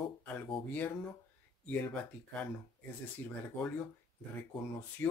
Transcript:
Al gobierno y el Vaticano, es decir, Bergoglio reconoció.